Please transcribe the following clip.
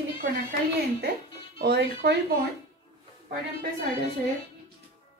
Silicona caliente o del colbón para empezar a hacer.